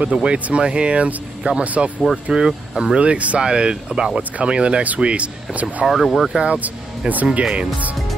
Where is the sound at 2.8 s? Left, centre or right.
Right.